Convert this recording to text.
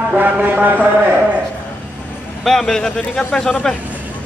Jam 5 sore. Pe, ambil sertifikat, Pe, sono, Pe.